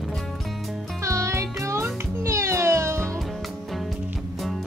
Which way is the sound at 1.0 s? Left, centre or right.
Right.